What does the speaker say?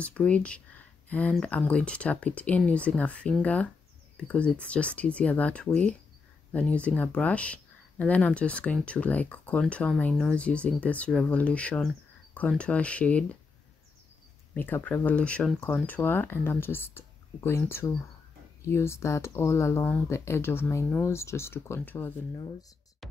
Bridge, and I'm going to tap it in using a finger because it's just easier that way than using a brush. And then I'm just going to like contour my nose using this Revolution contour shade, Makeup Revolution contour, and I'm just going to use that all along the edge of my nose just to contour the nose.